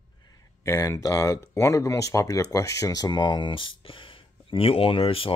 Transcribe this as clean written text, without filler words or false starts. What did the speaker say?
And one of the most popular questions amongst new owners